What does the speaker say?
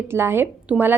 घेतला आहे. तुम्हाला.